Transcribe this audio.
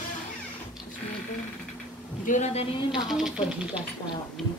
Jonathan, ini makapagpa-GCash ka.